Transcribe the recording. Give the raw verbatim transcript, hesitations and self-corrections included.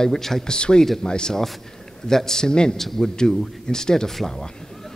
Which I persuaded myself that cement would do instead of flour.